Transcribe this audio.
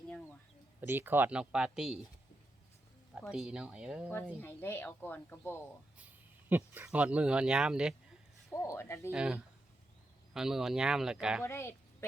ยังวะ พอดีคลอดน้องปาร์ตี้ ปาร์ตี้น้อยเอ้ย ว่าสิให้ได้เอาก่อนก็บ่ ฮอดมื้อฮอดยามเด้ โพดอะดี เออ ฮอดมื้อฮอดยามแล้วกะ ก็บ่ได้แ